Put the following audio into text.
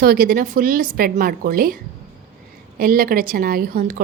So ಇದನ್ನು full spread ಮಾಡ್ಕೊಳ್ಳಿ, ಎಲ್ಲ ಕಡೆ ಚೆನ್ನಾಗಿ ಹೊಂದ್ಕೊಳ್ಳೋ.